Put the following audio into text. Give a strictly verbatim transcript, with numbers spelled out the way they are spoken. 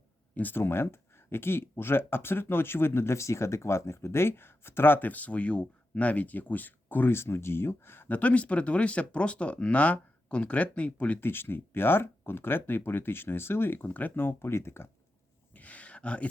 інструмент, який уже абсолютно очевидно для всіх адекватних людей втратив свою навіть якусь корисну дію, натомість перетворився просто на конкретний політичний піар конкретної політичної сили і конкретного політика. І